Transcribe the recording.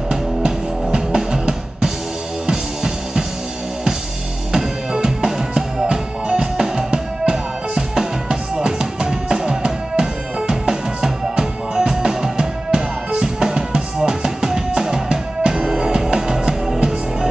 Real things without minds alone. That's when the sluts keep time. Real things without minds alone. That's when the sluts keep time. Real things.